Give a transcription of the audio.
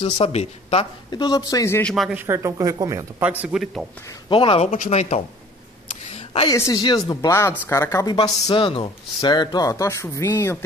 Saber, tá? E duas opções de máquina de cartão que eu recomendo: PagSeguro e Tom. Vamos lá, vamos continuar então. Aí, esses dias nublados, cara, acabam embaçando, certo? Ó, tá uma chuvinha, um